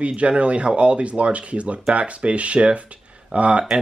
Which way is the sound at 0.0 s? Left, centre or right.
Right.